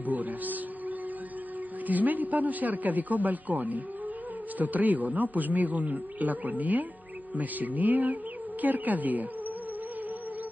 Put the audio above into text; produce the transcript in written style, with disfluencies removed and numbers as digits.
Μπούρας. Χτισμένη πάνω σε αρκαδικό μπαλκόνι, στο τρίγωνο που σμίγουν Λακωνία, Μεσσηνία και Αρκαδία.